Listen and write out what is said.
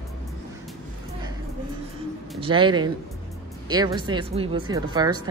Jaden, ever since we was here the first